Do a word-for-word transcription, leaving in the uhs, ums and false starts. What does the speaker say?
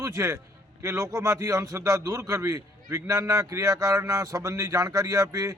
છે કે લોકોમાંથી અંધશ્રદ્ધા દૂર કરવી, વિજ્ઞાનના ક્રિયાકારણના સંબંધની જાણકારી આપવી.